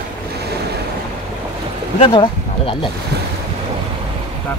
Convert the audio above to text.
ഇതെന്തോടാ? അത് കല്ലല്ലേ.